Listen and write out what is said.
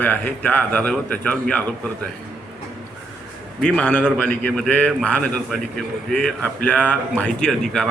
आहे, त्या आधारावर त्याच्यावर मी आरोप करत आहे. मी महानगरपालिकेमध्ये आपल्या माहिती अधिकारा.